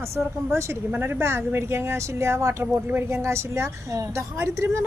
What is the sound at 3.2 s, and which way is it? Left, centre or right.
A woman's voice, right.